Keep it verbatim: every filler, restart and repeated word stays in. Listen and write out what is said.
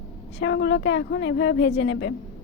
সেমাইগুলোকে এখন এভাবে ভেজে নেবে।